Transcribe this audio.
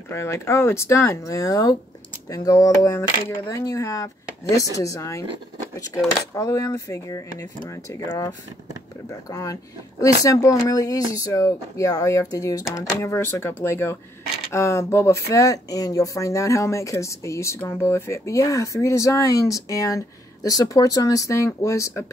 Probably like, oh, it's done. Well, then go all the way on the figure. Then you have this design, which goes all the way on the figure, and if you want to take it off, put it back on. Really simple and really easy. So yeah, all you have to do is go on Thingiverse, look up Lego Boba Fett, and you'll find that helmet because it used to go on Boba Fett. But yeah, three designs, and the supports on this thing was a